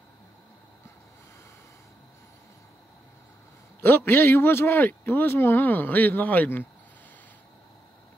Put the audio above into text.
Oh, yeah, you was right. It was one, huh? He's hiding.